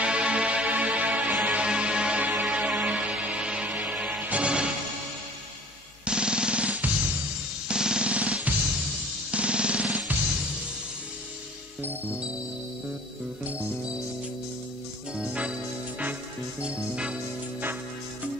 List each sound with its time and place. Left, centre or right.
0.0 s music: centre
6.0 s music: centre
10.1 s music: right
13.5 s music: right
15.1 s music: centre
16.6 s music: centre